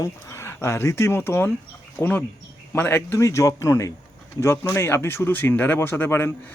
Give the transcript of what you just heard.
রীতিমতন কোনো মানে একদমই যত্ন নেই, যত্ন নেই। আপনি শুধু সিন্ডারে বসাতে পারেন।